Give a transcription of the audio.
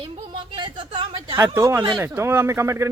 લીંબુ મોકલે તો અમે હા, તો વાંધો નહીં, તો અમે કમેન્ટ કરીને.